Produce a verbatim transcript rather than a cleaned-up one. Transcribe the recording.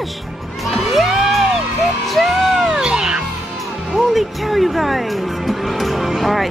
Yay! Good job! Holy cow, you guys. All right.